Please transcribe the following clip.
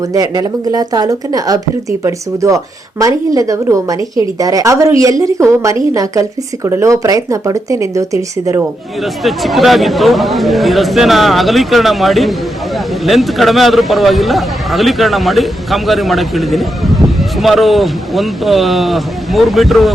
ಮುಂದೆ ನೆಲಮಂಗಲ ತಾಲೂಕನ್ನ ಅಭಿವೃದ್ಧಿಪಡಿಸುವುದು. ಮನೆಯಿಲ್ಲದವರು ಮನೆ ಕೇಳಿದ್ದಾರೆ. ಅವರು ಎಲ್ಲರಿಗೂ ಮನೆಯನ್ನ ಕಲ್ಪಿಸಿಕೊಡಲು ಪ್ರಯತ್ನ ಪಡುತ್ತೇನೆಂದು ತಿಳಿಸಿದರು. ಈ ರಸ್ತೆ ಚಿಕ್ಕದಾಗಿತ್ತು. ಈ ರಸ್ತೆನ ಅಗಲೀಕರಣ ಮಾಡಿ, ಲೆಂತ್ ಕಡಿಮೆ ಆದರೂ ಪರವಾಗಿಲ್ಲ, ಅಗಲೀಕರಣ ಮಾಡಿ ಕಾಮಗಾರಿ ಮಾಡೋಕ್ಕೆ ಹೇಳಿದ್ದೀನಿ. ಸುಮಾರು 3 ಮೀಟ್ರ್.